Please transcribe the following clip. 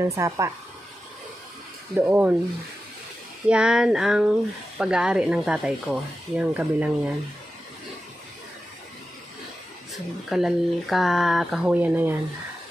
Ng sapa. Doon. Yan ang pag-aari ng tatay ko. Yung kabilang yan. So, kahuyan na yan.